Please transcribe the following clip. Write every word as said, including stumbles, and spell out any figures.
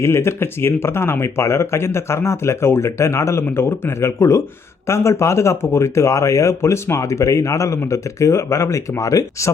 எதிர்க்கட்சியின் பிரதான அமைப்பாளர் கஜந்த கருணாதிலக்க உள்ளிட்ட நாடாளுமன்ற உறுப்பினர்கள் குழு தங்கள் பாதுகாப்பு குறித்து ஆராய பொலிஸ் மா அதிபரை நாடாளுமன்றத்திற்கு வரவழைக்குமாறு.